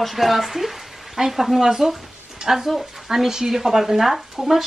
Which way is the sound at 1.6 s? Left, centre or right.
Centre.